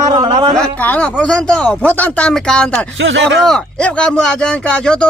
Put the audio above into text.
લડાવવાનું. કારણ અફરો છે ને તો અફરો તાન તમે કારણ તાર. શું છે? અફરો, એ કામ હું આજે કાજો તો.